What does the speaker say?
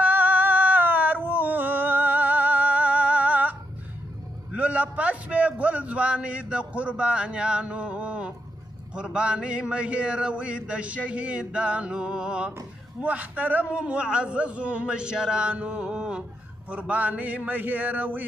و. لوله پسوې ګل ځواني د قربانیانو، قرباني مه هېروئ د شهیدانو، محترم و معززو مشرانو، قرباني مه هېروئ.